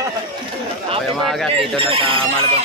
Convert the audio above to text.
So yung mga gas dito lang sa Malabon.